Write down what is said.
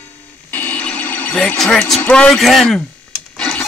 Victrix broken!